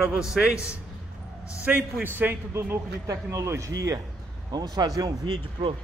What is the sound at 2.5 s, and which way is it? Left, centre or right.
Speech, right.